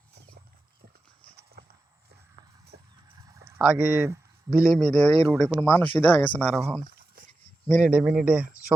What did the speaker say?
আগে বিলে মিলে এই রোডে কোনো মানুষই দেখা গেছে না, আর এখন মিনিটে মিনিটে।